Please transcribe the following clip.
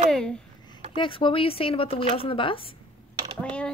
Next, what were you saying about the wheels on the bus?